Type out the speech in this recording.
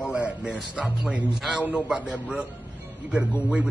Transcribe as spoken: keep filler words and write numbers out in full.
All that, man. Stop playing. He was, I don't know about that, bro. You better go away with